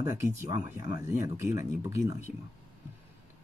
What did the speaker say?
再给几万块钱嘛，人家都给了，你不给能行吗？